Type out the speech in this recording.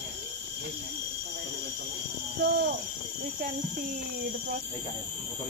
So we can see the process.